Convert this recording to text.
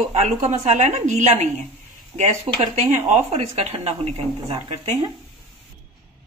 आलू का मसाला है ना, गीला नहीं है। गैस को करते हैं ऑफ और इसका ठंडा होने का इंतजार करते हैं।